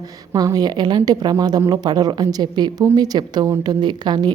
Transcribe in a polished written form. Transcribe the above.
మామయ్య ఎలాంటి ప్రమాదంలో పడరు అని చెప్పి భూమి చెప్తూ ఉంటుంది. కానీ.